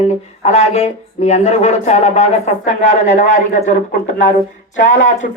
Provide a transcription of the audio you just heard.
అలాగే మీ అందరూ కూడా చాలా బాగా సత్సంగాలు నెలవారీగా జరుపుకుంటున్నారు. చాలా.